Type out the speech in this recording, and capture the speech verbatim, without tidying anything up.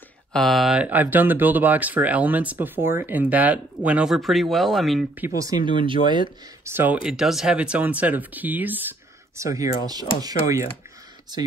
Uh, I've done the Build-A-Box for Elements before, and that went over pretty well. I mean, people seem to enjoy it. So it does have its own set of keys. So here, I'll, sh- I'll show you. So